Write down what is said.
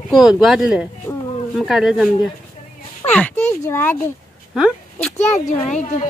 ক'ত? গুৱাহাটীলৈ? মই কাইলৈ যাম দিয়া। এতিয়া যোৱা দে। হা? এতিয়া যোৱাই দে।